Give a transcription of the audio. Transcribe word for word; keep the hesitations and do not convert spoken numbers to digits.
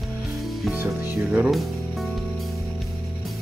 пятьдесят хеллеру.